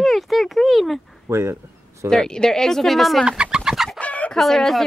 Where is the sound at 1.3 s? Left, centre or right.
Right.